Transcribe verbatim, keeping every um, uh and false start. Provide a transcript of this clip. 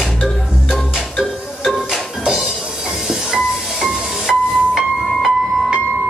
(no speech)